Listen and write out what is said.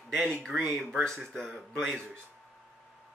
Danny Green versus the Blazers.